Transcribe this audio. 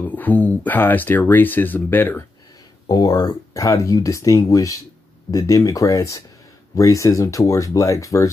Who hides their racism better? Or how do you distinguish the Democrats' racism towards blacks versus